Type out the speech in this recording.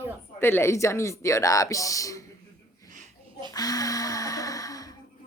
Televizyon izliyor abiş.